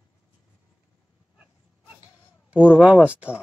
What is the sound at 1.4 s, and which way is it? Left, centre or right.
Dog, centre.